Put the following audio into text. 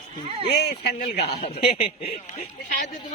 A sandal car?